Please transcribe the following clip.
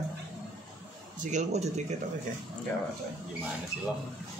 Sikilku aja dikit oke. Enggak, Pak. Gimana sih lo?